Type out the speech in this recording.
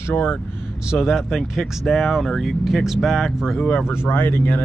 Short, so that thing kicks down or you kicks back for whoever's riding in it.